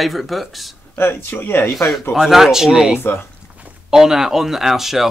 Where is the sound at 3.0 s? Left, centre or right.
Left.